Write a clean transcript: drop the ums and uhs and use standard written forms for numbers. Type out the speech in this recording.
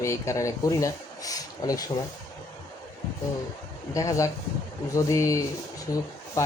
এই কারণে করি না অনেক সময়। তো দেখা যাক, যদি সুযোগ পাই।